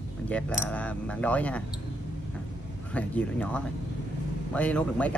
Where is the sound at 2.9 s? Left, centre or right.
Centre.